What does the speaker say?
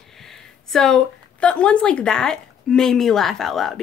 So the ones like that made me laugh out loud.